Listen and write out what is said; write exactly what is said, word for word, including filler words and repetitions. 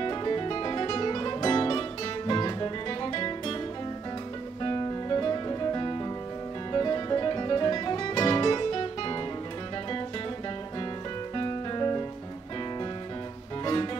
(no speech)